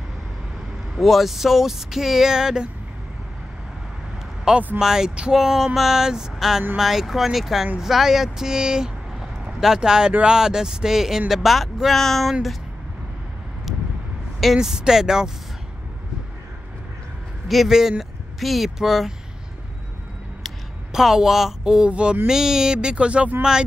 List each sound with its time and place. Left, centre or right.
0.9 s speech: centre
4.7 s speech: centre
14.4 s speech: centre
17.5 s speech: centre
20.4 s speech: centre
22.3 s speech: centre